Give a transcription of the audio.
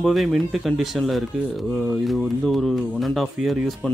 ரொம்பவே மின்ட்டு கண்டிஷனில் இருக்குது. இது வந்து ஒரு 1.5 இயர் யூஸ் பண்ண.